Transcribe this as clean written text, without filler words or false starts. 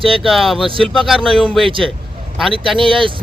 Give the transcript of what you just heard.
एक शिल्पकार नवी मुंबईचे आणि त्यांनी या.